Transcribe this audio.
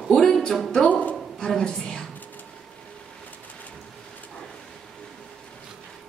오른쪽도 바라봐 주세요.